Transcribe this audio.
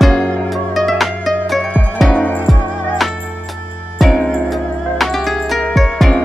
(no speech)